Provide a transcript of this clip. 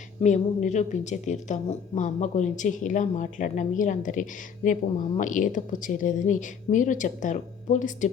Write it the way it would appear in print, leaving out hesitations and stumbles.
మేము నిరూపించే తీరుతాము. మా అమ్మ గురించి ఇలా మాట్లాడిన మీరందరి రేపు మా అమ్మ ఏ తప్పు చేయలేదని మీరు చెప్తారు. పోలీస్.